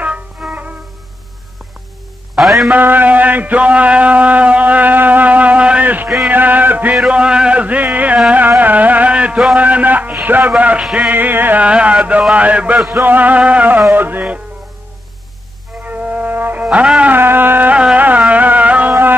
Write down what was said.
ئەی مانگ تۆ عشقی پیرۆزی، تۆ نەعشە بەخشی دڵای بەسۆزی.